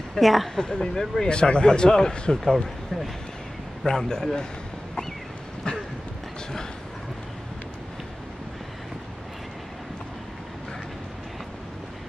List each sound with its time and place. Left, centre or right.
0.1 s speech: centre
0.6 s speech: centre
3.8 s speech: centre